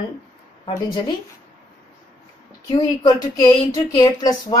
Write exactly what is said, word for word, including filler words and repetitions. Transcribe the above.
அப்படின்னு சொல்லி Q equal to K into K plus one.